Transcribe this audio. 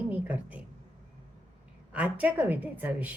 मी करते. आजच्या कवितेचा विषय.